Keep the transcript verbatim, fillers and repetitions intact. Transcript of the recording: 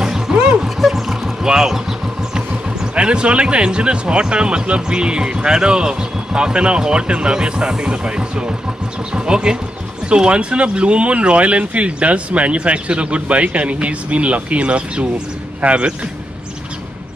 Woo! Wow. And it's not like the engine is hot, huh? Matlab we had a half an hour halt and now we are starting the bike. So, okay. So once in a blue moon, Royal Enfield does manufacture a good bike, and he's been lucky enough to have it.